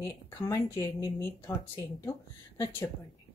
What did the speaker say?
Comment చేయండి, మీ thoughts ఏంటో నాకు చెప్పండి.